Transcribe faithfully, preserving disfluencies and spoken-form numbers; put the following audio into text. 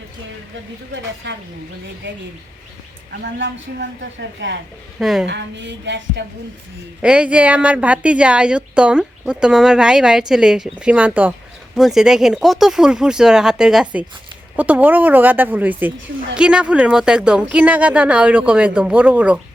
Video করে ছাড়বো বলে দেখেন, আমার নাম সীমান্ত সরকার। হ্যাঁ, আমি এই গাছটা বুনছি। এই যে আমার ভাতিজা, এই উত্তম, উত্তম আমার ভাই, ভাইয়ের ছেলে সীমান্ত বুনছে। দেখেন কত ফুল ফুটছে ওর হাতের গাছে, কত বড় বড় গাঁদা ফুল হয়েছে, কিনা ফুলের মতো একদম, কিনা গাঁদা না, ওইরকম একদম বড় বড়।